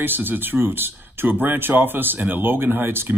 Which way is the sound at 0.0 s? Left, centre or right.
Right.